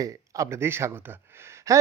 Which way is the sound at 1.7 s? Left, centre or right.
Right.